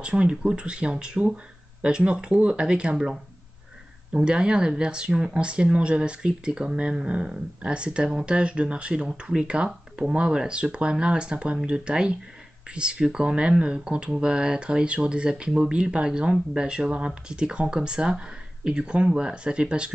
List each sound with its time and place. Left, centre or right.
0.0 s speech: right